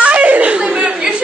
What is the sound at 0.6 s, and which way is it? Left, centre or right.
Chuckle, right.